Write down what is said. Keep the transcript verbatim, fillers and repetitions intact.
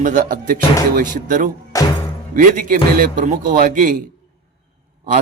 ಅಧ್ಯಕ್ಷತೆ ವಹಿಸಿದ್ದರು. ವೇದಿಕೆ ಮೇಲೆ ಪ್ರಮುಖವಾಗಿ.